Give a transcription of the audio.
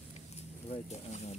Давайте, ага.